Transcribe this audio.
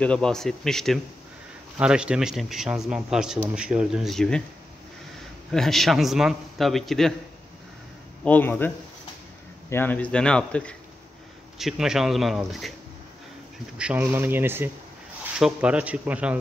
Videoda bahsetmiştim. Araç demiştim ki şanzıman parçalamış gördüğünüz gibi. Ve şanzıman tabii ki de olmadı. Yani biz de ne yaptık? Çıkma şanzıman aldık. Çünkü bu şanzımanın yenisi çok para, çıkma şanzıman.